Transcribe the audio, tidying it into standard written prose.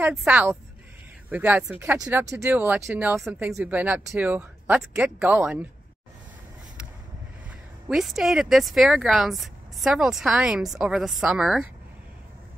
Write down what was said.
Head south. We've got some catching up to do. We'll let you know some things we've been up to. Let's get going. We stayed at this fairgrounds several times over the summer.